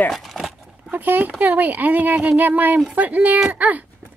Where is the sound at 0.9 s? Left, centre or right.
Right.